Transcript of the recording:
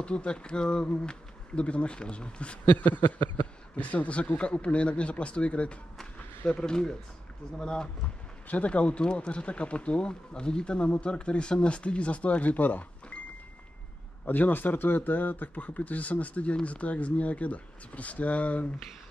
Tak kdo by to nechtěl, že? Prostě na to se kouká úplně jinak než na plastový kryt. To je první věc. To znamená, přijdete k autu, otevřete kapotu a vidíte na motor, který se nestydí za to, jak vypadá. A když ho nastartujete, tak pochopíte, že se nestydí ani za to, jak zní a jak jede. To prostě.